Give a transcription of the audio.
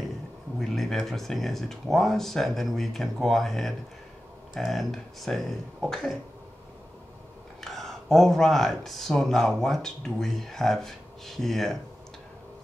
We leave everything as it was, and then we can go ahead and say okay. All right, so now what do we have here?